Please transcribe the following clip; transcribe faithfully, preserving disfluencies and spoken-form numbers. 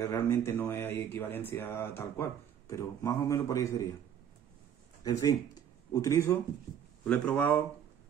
Realmente no hay equivalencia tal cual, pero más o menos por ahí sería. En fin, utilizo, lo he probado.